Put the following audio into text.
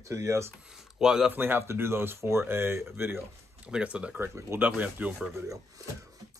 To the yes. Well, I definitely have to do those for a video. I think I said that correctly. We'll definitely have to do them for a video.